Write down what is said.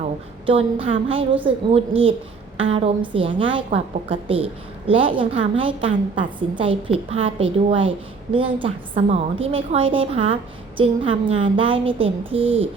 ๆ จนทำให้รู้สึกหงุดหงิด อารมณ์เสียง่ายกว่าปกติ และยังทำให้การตัดสินใจผิดพลาดไปด้วย เนื่องจากสมองที่ไม่ค่อยได้พัก จึงทำงานได้ไม่เต็มที่